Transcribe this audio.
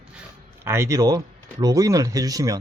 아이디로 로그인을 해주시면.